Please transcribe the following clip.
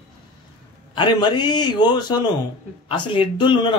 అరే మరీ ఓ సోను, అసలు ఎడ్డోళ్ళు ఉన్నారు.